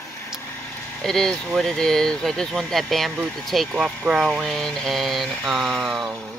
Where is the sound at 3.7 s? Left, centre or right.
Centre.